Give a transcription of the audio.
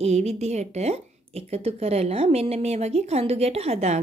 ඒ විදිහට එකතු කරලා මෙන්න මේ වගේ කඳු ගැට හදා.